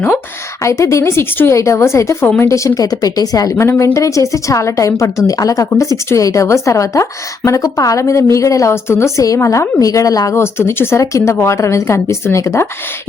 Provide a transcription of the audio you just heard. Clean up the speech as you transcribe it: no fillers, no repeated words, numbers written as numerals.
అయితే దీన్ని 6 to 8 hours అయితే ఫర్మెంటేషన్కి అయితే పెట్టేసేయాలి. మనం వెంటనే చేస్తే చాలా టైం పడుతుంది. అలా కాకుండా 6 to 8 hours తర్వాత మనకు పాల మీద మీగడ ఎలా వస్తుందో సేమ్ అలా మీగడ లాగా వస్తుంది. చూసారా, కింద వాటర్ అనేది కనిపిస్తున్నాయి కదా.